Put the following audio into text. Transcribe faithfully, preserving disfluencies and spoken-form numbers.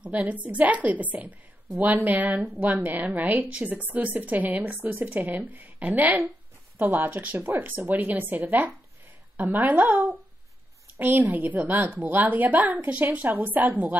Well, then it's exactly the same. One man, one man, right? She's exclusive to him, exclusive to him. And then the logic should work. So what are you going to say to that? Amar lo, ein hayivama gmura liyabam kashem sharusa gmura.